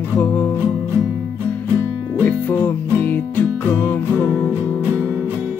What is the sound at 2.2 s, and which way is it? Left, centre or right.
Music, left.